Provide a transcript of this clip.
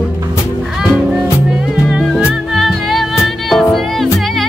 And the living is easy.